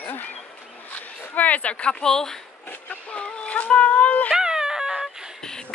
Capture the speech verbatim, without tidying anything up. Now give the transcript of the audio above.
Where is our couple? Couple! Couple! Ah!